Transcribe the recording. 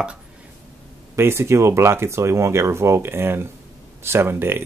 Basically, it will block it so it won't get revoked in 7 days.